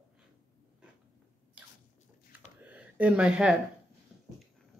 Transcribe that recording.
In my head.